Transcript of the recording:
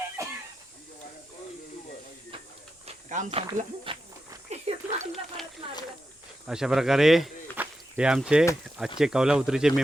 काम संपलं. अशा प्रकारे हे आमचे आजचे कौला उतरीचे.